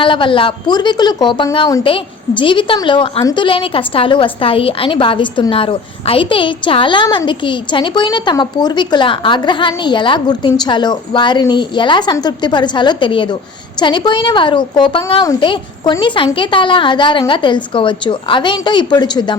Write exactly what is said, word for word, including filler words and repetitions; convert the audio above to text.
వల్ల పూర్వీకులు కోపంగా ఉంటే జీవితంలో అంతులేని కష్టాలు వస్తాయి అని భావిస్తున్నారు. అయితే చాలామందికి చనిపోయిన తమ పూర్వీకుల ఆగ్రహాన్ని ఎలా గుర్తించాలో, వారిని ఎలా సంతృప్తిపరచాలో తెలియదు. చనిపోయిన వారు కోపంగా ఉంటే కొన్ని సంకేతాల ఆధారంగా తెలుసుకోవచ్చు. అవేంటో ఇప్పుడు చూద్దాం.